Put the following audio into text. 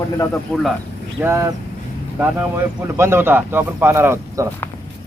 पडलेला होता पूलला, ज्या कारणामुळे पूल बंद होता तो आपण पाहणार आहोत. चला.